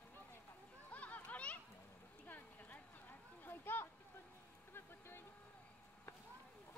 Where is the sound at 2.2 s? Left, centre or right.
Left.